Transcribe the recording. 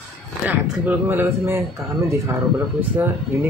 आज के ब्लॉग में मतलब वैसे मैं काम ही दिखा रहा हूँ, मतलब कुछ यूनिक।